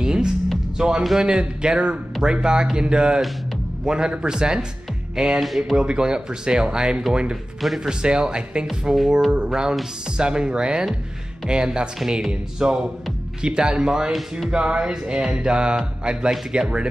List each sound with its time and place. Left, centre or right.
0.0 s music: centre
0.7 s speech: centre
5.1 s music: centre
5.8 s speech: centre
7.9 s speech: centre
14.5 s music: centre